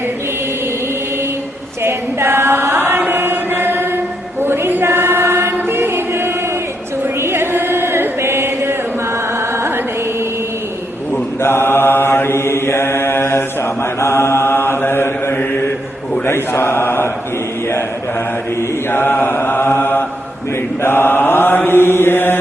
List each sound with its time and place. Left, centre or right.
1.8 s chant: right
9.5 s music: right
11.3 s mantra: left
18.9 s mantra: left